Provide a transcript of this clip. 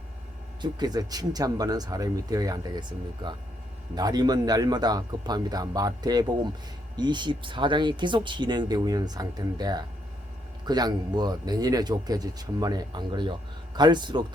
주께서 칭찬받는 사람이 되어야 안 되겠습니까? 날이면 날마다 급합니다. 마태복음 24장이 계속 진행되고 있는 상태인데 그냥 뭐 내년에 좋겠지 천만에 안 그래요. 갈수록.